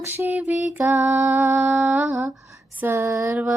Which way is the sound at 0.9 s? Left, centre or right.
Right.